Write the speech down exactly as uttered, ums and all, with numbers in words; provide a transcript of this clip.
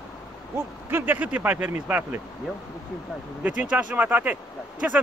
Când, de cât timp ai permis, băiatule? Eu? De cinci ani și jumătate. De cinci ani și jumătate? Da, ce se